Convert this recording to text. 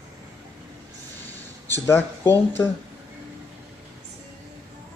Te dá conta.